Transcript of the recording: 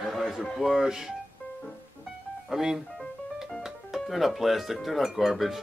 Anheuser-Busch. I mean, they're not plastic, they're not garbage.